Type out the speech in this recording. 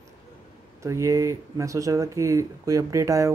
तो ये मैं सोच रहा था कि कोई अपडेट आया।